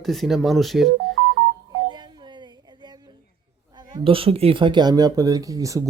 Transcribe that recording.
পারতেছি না মানুষের। দর্শক, এই ফাঁকে আমি আপনাদেরকে কিছু।